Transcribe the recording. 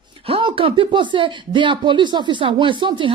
How can people say they are police officer when something